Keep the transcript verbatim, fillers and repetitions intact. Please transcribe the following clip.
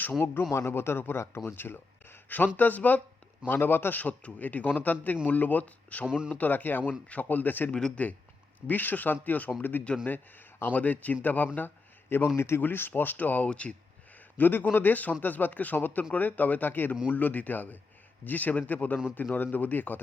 সমগ্র মানবতার উপর আক্রমণ ছিল। সন্ত্রাসবাদ মানবতার শত্রু। এটি গণতান্ত্রিক মূল্যবোধ সমুন্নত রাখে এমন সকল দেশের বিরুদ্ধে। বিশ্ব শান্তি ও সমৃদ্ধির জন্য আমাদের চিন্তাভাবনা এবং নীতিগুলি স্পষ্ট হওয়া উচিত। যদি কোনো দেশ সন্ত্রাসবাদকে সমর্থন করে, তবে তাকে এর মূল্য দিতে হবে। জি সেভেনতে প্রধানমন্ত্রী নরেন্দ্র মোদী একথা।